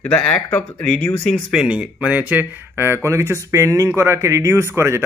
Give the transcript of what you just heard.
The act of reducing spending, মানে হচ্ছে কোনো কিছু স্পেন্ডিং করাকে রিডিউস করা যেটা।